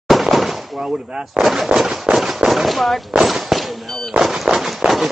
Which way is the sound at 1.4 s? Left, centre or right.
Centre.